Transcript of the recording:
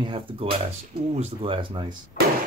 You have the glass. Ooh, is the glass nice.